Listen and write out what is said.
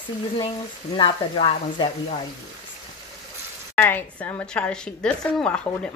Seasonings, not the dry ones that we already used. Alright, so I'm going to try to shoot this one while holding